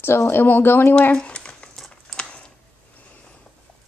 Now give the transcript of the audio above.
So it won't go anywhere.